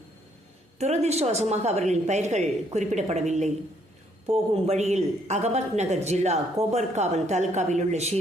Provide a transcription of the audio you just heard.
துரதிருஷ்டவசமாக அவர்களின் பெயர்கள் குறிப்பிடப்படவில்லை. போகும் வழியில் அகமத் நகர் ஜில்லா கோபர்காவன் தாலுகாவில் உள்ள ஸ்ரீ.